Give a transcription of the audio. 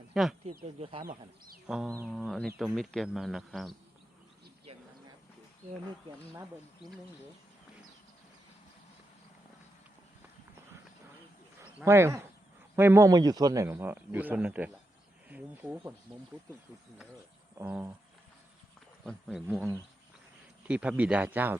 เนี่ย ที่ต้นโยธาหมอหัน อ๋อ อันนี้ตรงมิดแกมานะครับ เออมีเกียนมาเบิ่งชิ้นหนึงเดี๋ยว ห้วยม่วงมันอยู่โซนไหนหลวงพ่ออยู่โซนนั้นแต่ มุมภูฝนมุมภูจุดจุดเลย อ๋อบ้านห้วยม่วง ที่พระบิดาเจ้า